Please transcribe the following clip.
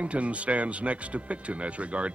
Stands next to Picton as regards.